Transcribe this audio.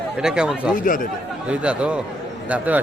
এটা কেমন? দুই দাঁত এটা। দুই দাঁত, ও দাঁতে।